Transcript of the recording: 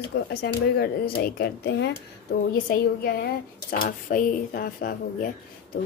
इसको असेंबल कर सही करते हैं तो ये सही हो गया है, साफ साफ हो गया। तो।